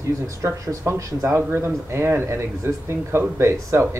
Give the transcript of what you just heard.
using structures, functions, algorithms, and an existing code base. So